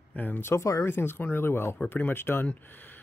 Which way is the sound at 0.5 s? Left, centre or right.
Left.